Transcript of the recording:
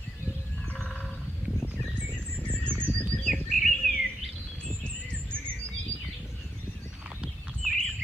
(no speech)